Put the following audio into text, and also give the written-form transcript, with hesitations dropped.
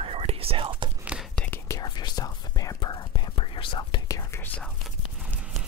Priority is health, taking care of yourself, pamper, pamper yourself, take care of yourself.